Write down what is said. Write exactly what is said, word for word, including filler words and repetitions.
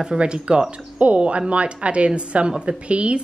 I've already got, or I might add in some of the peas.